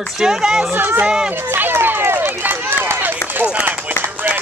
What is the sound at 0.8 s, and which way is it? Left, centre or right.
Speech, right.